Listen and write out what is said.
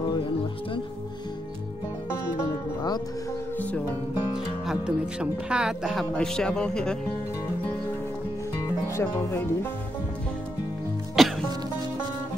And Weston. We're gonna go out. So I have to make some path. I have my shovel here. Shovel ready.